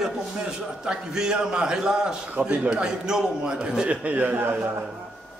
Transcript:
Om mensen te activeren, maar helaas Gaat niet lukken. Kan ik nul ommaken. Ja.